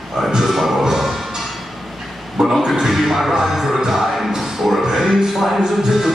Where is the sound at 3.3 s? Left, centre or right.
Centre.